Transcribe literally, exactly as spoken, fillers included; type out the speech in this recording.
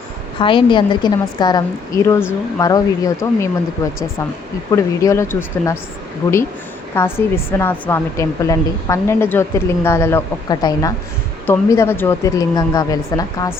Hi అండి, అందరికీ నమస్కారం. ఈరోజు మరో వీడియోతో మీ ముందుకు వచ్చేసాం. ఇప్పుడు వీడియోలో చూస్తున్న గుడి కాశీ విశ్వనాథ స్వామి టెంపుల్ అండి. పన్నెండు జ్యోతిర్లింగాలలో ఒక్కటైన తొమ్మిదవ జ్యోతిర్లింగంగా వెలిసిన కాశీ.